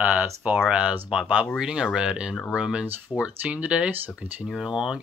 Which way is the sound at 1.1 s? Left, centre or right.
Centre.